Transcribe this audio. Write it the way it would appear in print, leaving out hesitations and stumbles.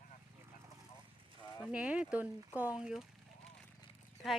เบิ่งแหน่ ต้นกองอยู่ ถ่าย